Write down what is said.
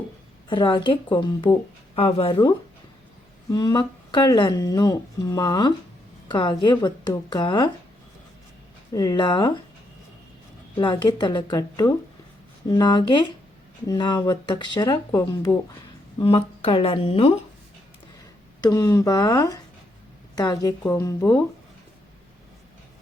ರಾಗೆ ಕೊಂಬು. ಅವರು ಮಕ್ಕಳನ್ನು, ಮ ಕಾಗೆ ಒತ್ತು ಕ, ಳ ಲಾಗೆ ತಲೆಕಟ್ಟು, ನಾಗೆ ನಾ ಒತ್ತಕ್ಷರ ಕೊಂಬು, ಮಕ್ಕಳನ್ನು ತುಂಬ ತಾಗೆ ಕೊಂಬು.